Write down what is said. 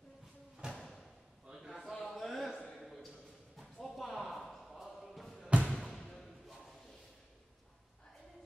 Yakaladı. Hoppa.